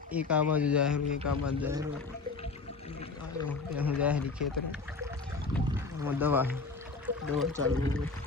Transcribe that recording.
એક આ બાજુ જાય, એક આ બાજુ જાય. હું જાય ખેતર, આમાં દવા ચાલુ.